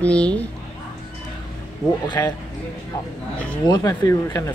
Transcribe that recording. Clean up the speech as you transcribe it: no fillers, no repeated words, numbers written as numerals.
Me. Well, okay. What's my favorite kind of